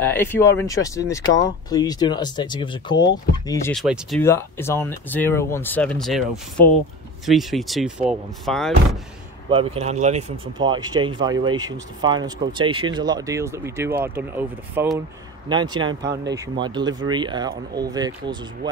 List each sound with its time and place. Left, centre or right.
0.0 s speech: centre
3.7 s speech: centre
9.5 s speech: right